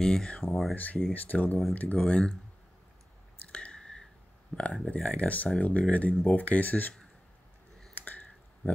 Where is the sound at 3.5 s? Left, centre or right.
Centre.